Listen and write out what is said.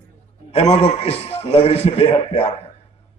हेमा को इस नगरी से बेहद प्यार है।